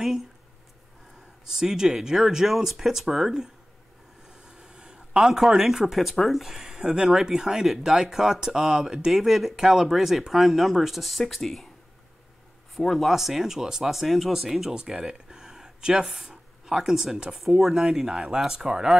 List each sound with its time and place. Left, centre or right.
1.5 s speech: centre
4.6 s a sound: centre
4.9 s speech: centre
9.1 s speech: centre
12.7 s speech: centre
14.7 s speech: centre